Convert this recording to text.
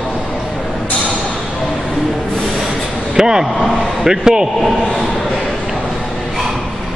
Come on, big pull.